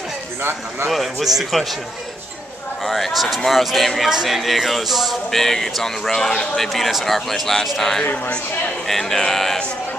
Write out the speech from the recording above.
You're not. I'm not. What? What's the question? All right. So tomorrow's game against San Diego's big. It's on the road. They beat us at our place last time. And.